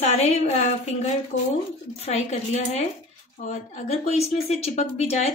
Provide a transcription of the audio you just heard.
सारे फिंगर को फ्राई कर लिया है और अगर कोई इसमें से चिपक भी जाए।